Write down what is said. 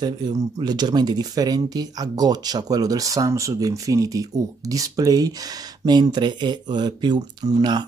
Leggermente differenti, a goccia quello del Samsung Infinity U Display, mentre è più una